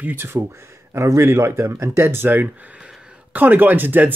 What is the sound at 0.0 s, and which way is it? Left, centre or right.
Speech, right.